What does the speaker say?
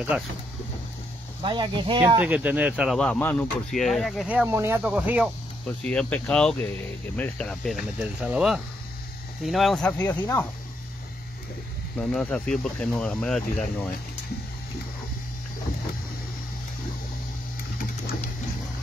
Acaso. Vaya que sea. Siempre hay que tener salabá a mano por si es. Vaya que sea un moniato cocido. Por si es un pescado que merezca la pena meter el salabá. Si no es un zafío sin ojo. No, no es zafío porque no, la manera de tirar no es.